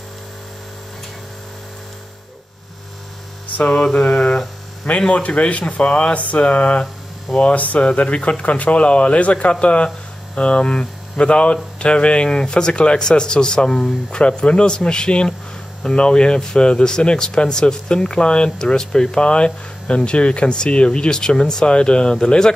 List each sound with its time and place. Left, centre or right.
3.6 s speech: left